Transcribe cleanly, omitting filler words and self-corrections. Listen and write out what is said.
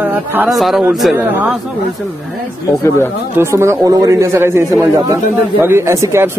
18 सारा होलसेल है। हाँ, सब होलसेल है। ओके भैया, दोस्तों मैंने ऑल ओवर इंडिया से ऐसे ऐसे माल जाता है। बाकी ऐसी कैप्स।